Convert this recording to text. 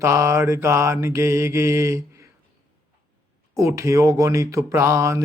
তার গান গেয়ে গেয়ে ওঠে অগণিত প্রাণ।